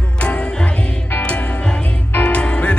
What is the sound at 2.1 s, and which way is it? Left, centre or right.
Music, left.